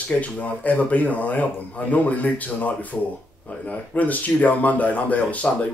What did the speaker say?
Schedule than I've ever been on an album. I normally leave till the night before. Like, you know, we're in the studio on Monday and I'm there on Sunday.